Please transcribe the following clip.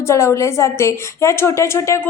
उजळवले जाते. या छोट्या छोट्या.